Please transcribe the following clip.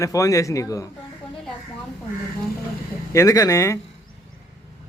Phone చేసి నీకు. వండుకోండి లేక మానుకోండి అంతవరకు. ఎందుకని?